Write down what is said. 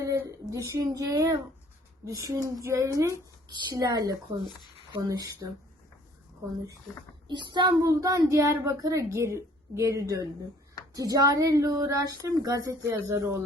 Düşünceli kişilerle konuştum. İstanbul'dan Diyarbakır'a geri döndüm. Ticaretle uğraştım, gazete yazarı.